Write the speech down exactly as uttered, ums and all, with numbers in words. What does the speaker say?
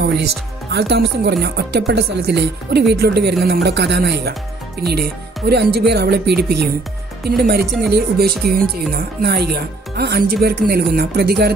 Novelist ആൾതാമസം കുറഞ്ഞ ഒറ്റപ്പെട്ട സ്ഥലത്തിലെ ഒരു വീട്ടിലോട്ട് വരുന്ന നമ്മുടെ കഥാനായിക പിന്നീട് ഒരു അഞ്ചു പേർ അവളെ പീഡിപ്പിക്കുകയും പിന്നീട് മരിച്ച നിലയിൽ ഉപേക്ഷിക്കുകയും ചെയ്യുന്ന നായിക ആ അഞ്ചു പേർക്ക് നൽകുന്ന പ്രതികാര.